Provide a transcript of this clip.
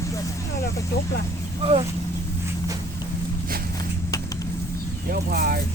แล้วก็จบละ เดี๋ยวพาย